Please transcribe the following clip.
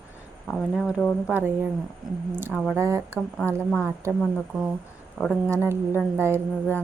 അവനെ ഓരോന്ന് പറയുകയാണ്, അവിടെയൊക്കെ നല്ല മാറ്റം വന്നിരിക്കണു, അവിടെ ഇങ്ങനെയല്ല ഉണ്ടായിരുന്നത്.